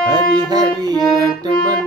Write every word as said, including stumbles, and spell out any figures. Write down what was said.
हरि हरि रट मन।